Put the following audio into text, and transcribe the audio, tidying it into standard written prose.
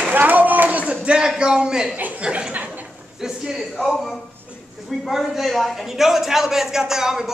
Now hold on just a daggone minute. This kid is over, because we burning daylight, and you know the Taliban's got their army.